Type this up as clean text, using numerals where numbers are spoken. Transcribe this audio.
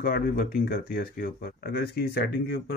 Card भी working करती है इसके ऊपर। अगर इसकी सेटिंग के ऊपर।